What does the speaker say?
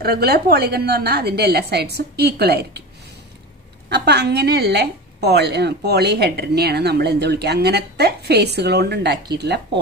Regular polygon എന്ന് പറഞ്ഞാൽ അതിന്റെ എല്ലാ സൈഡ്സും ഈക്വൽ ആയിരിക്കും. അപ്പൊ അങ്ങനെയുള്ള പോളിഹെഡ്രനെയാണ് നമ്മൾ എന്ത് വിളിക്കുക? അങ്ങനത്തെ ഫേസുകൾ കൊണ്ട് ഉണ്ടാക്കിയിട്ടുള്ള